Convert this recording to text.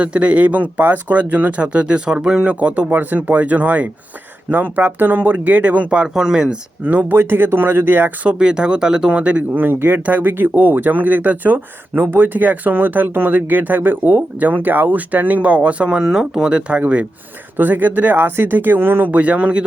ছাত্রছাত্রীরা এবং পাস করার জন্য ছাত্রছাত্রীদের সর্বনিম্ন কত পার্সেন্ট প্রয়োজন হয়? প্রাপ্ত নম্বর, গ্রেড এবং পারফরমেন্স। 90 থেকে তোমরা যদি 100 পেয়ে থাকো, তাহলে তোমাদের গ্রেড থাকবে কি ও। যেমন কি দেখতে পাচ্ছ, 90 থেকে 100-র মধ্যে থাকলে তোমাদের গ্রেড থাকবে ও, যেমন কি আউটস্ট্যান্ডিং বা অসামান্য তোমাদের থাকবে। তো সেক্ষেত্রে 80 থেকে 89, যেমন কি।